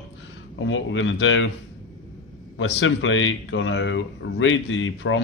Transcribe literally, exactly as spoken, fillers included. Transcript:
And what we're gonna do, we're simply gonna read the EEPROM.